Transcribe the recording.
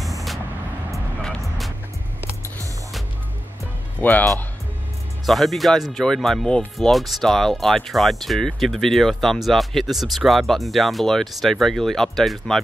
Nice. Wow. So I hope you guys enjoyed my more vlog style. I tried to. Give the video a thumbs up, hit the subscribe button down below to stay regularly updated with my